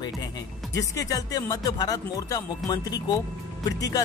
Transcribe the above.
बैठे हैं, जिसके चलते मध्य भारत मोर्चा मुख्यमंत्री को प्रतिका।